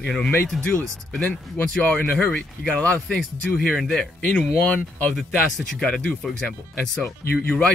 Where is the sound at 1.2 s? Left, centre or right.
Left.